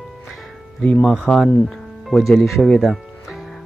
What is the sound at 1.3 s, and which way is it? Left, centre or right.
Speech, centre.